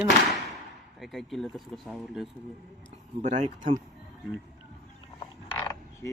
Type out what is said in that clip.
काय काय केलं, कसं कसं आवडलं सगळं. बरं ऐक, थांब.